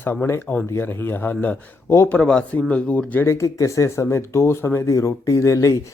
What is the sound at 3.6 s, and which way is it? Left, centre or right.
Speech, left.